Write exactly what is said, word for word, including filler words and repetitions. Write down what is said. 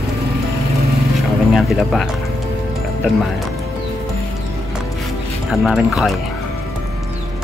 ก็เป็นงานศิลปะ แบบต้นไม้ ถัดมาเป็นข่อย